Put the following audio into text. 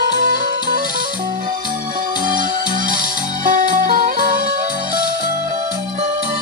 (no speech)